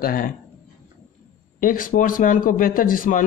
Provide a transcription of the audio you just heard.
है। एक स्पोर्ट्समैन को बेहतर जिस्मानी।